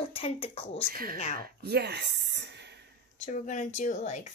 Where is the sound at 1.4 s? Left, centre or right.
Right.